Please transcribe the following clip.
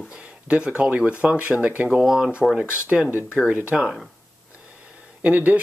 Difficulty with function that can go on for an extended period of time. In addition,